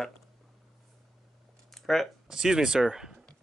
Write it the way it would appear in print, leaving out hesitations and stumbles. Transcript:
Right. Excuse me, sir.